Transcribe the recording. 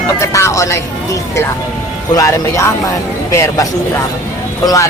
Pagkatao na hindi sila. Kunwari mayaman, pero basura. Kunwari.